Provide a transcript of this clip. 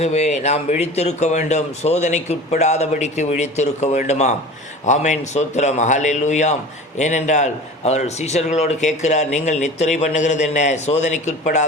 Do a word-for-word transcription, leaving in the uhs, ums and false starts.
ஆகவே நாம் விழித்திருக்க வேண்டும், சோதனைக்கு உட்படாதபடிக்கு விழித்திருக்க வேண்டுமாம். ஆமென், சோத்திரம், ஹல்லேலூயாம். ஏனென்றால் அவர் சீஷர்களோடு கேட்கிறார், நீங்கள் நித்திரை பண்ணுகிறது என்ன, சோதனைக்கு உட்படாத.